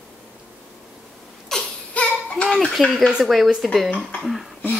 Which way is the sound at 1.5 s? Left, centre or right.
Centre.